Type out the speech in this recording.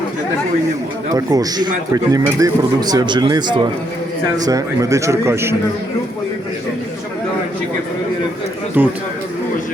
Також питні меди, продукція бджільництва, це меди Черкащини. Тут.